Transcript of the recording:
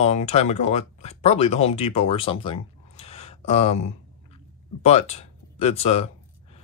Long time ago, probably the Home Depot or something. But it's a